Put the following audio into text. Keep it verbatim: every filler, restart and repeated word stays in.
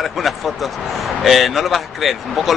Algunas fotos. Eh, no lo vas a creer, un poco.